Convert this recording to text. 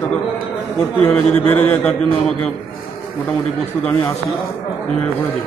তো করতেই হবে, যদি বেড়ে যায় তার জন্য আমাকে মোটামুটি প্রস্তুত আমি আসি, এইভাবে করে দিই।